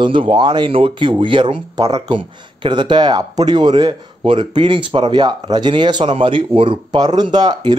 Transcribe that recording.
வந்து வானை நோக்கி உயரும், பறக்கும். கிட்டத்தட்ட அப்படி ஒரு பீனிக்ஸ் பறவையாக ரஜினியே சொன்ன மாதிரி ஒரு பருந்தா.